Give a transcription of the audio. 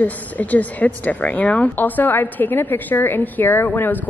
It just hits different, you know? Also, I've taken a picture in here when it was